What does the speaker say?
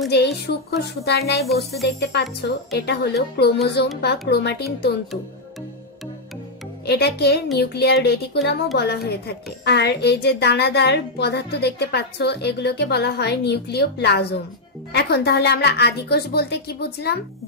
যে এই সূক্ষ্ম সুতার ন্যায় বস্তু দেখতে পাচ্ছ, এটা হলো ক্রোমোজোম বা ক্রোমাটিন তন্তু। এটাকে নিউক্লিয়ার রেটিকুলামও বলা হয়ে থাকে। আর এই যে দানাদার পদার্থ দেখতে পাচ্ছ, এগুলোকে বলা হয় নিউক্লিওপ্লাজম। এখন তাহলে আমরা আদিকোষ বলতে কি বুঝলাম?